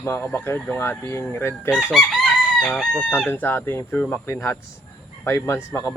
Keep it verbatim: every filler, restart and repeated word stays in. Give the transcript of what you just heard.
Mga kabakyard, yung ating Red Kelso na cross natin sa ating Pure McLean Hats. five months mga.